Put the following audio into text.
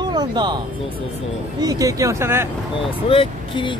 うなんだ。そうそうそう。いい経験をしたね。うん、それっきり。